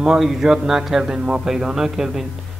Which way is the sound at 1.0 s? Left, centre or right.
Centre.